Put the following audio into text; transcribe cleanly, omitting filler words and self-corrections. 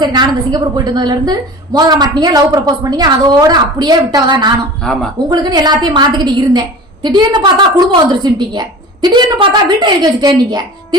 சரி, நானும் இந்த சிங்கப்பூர் போயிட்டு வந்ததுல இருந்து மோதிரம் மாட்டினீங்க, லவ் ப்ரப்போஸ் பண்ணீங்க, அதோட அப்படியே விட்டவதான் நானும். ஆமா. உங்களுக்குன்னு எல்லாத்தையும் மாத்திக்கிட்டு இருந்தேன். திடீர்னு பார்த்தா குடும்பம் வந்துருச்சுட்டீங்க, திடீர்னு பார்த்தா வீட்டை எழுதி வச்சுட்டேன் நீங்க.